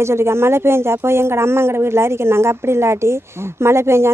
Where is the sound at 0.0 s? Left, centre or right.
Right.